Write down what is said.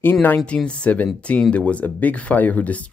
In 1917, there was a big fire who destroyed